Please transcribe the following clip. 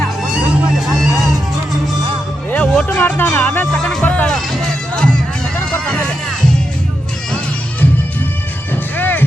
ಏ, ಓಟು ಮಾಡ್ತಾನ, ಆಮೇಲೆ ತಕನಕ್ ಬರ್ತಾಳ, ತಕನಕ್ ಬರ್ತಾನ ಆಮೇಲೆ.